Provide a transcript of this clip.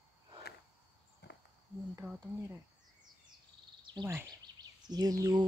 ยืนรอตรงนี้แหละ ไม่ไหว ยืนอยู่